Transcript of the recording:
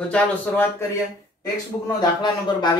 તો ચાલો શરૂઆત કરીએ. ટેક્સ્ટ બુકનો દાખલા નંબર 22.